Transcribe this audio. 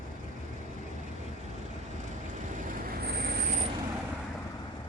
(no speech)